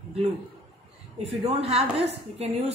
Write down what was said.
glue. If you don't have this, you can use